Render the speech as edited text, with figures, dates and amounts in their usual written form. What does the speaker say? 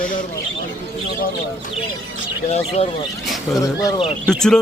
Var. Albinolar var. Beyazlar var. Kırıklar var. Üçüne.